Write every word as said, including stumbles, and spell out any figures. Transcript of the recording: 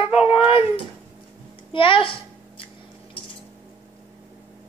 Purple one. Yes.